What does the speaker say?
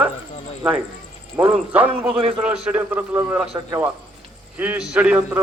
नाही. म्हणून जाणून बुजून हे सगळं षडयंत्र रचलं, लक्षात ठेवा. ही षडयंत्र.